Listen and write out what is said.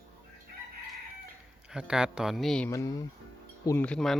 อากาศต๋อนนี้มันอุ่นขึ้นมาห